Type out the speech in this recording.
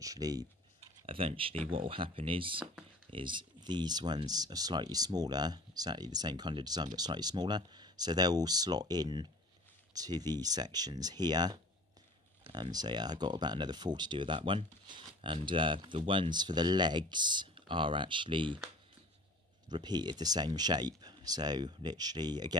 Eventually what will happen is these ones are slightly smaller, exactly the same kind of design but slightly smaller, so they'll all slot in to the sections here. So yeah, I got about another 4 to do with that one. And the ones for the legs are actually repeated the same shape, so literally again.